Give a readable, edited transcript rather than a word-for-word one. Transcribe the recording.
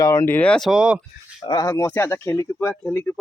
Ground dé. So, ngo sin ajja khelikupé, khelikupé.